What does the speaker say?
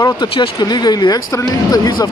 Първата чешка лига или Екстралигата и за